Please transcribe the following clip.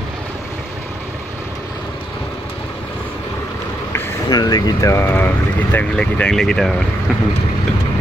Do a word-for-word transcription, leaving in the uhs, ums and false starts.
Lekker dag, lekker ding, lekker ding, lekker dag.